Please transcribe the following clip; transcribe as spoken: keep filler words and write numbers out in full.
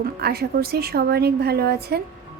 আশা করছি সবাই অনেক ভালো আছেন।